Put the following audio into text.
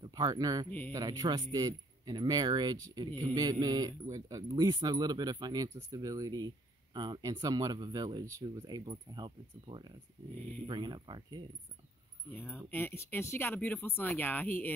The partner that I trusted in a marriage, in a commitment, with at least a little bit of financial stability, and somewhat of a village who was able to help and support us in bringing up our kids. So. Yeah, and she got a beautiful son, y'all. He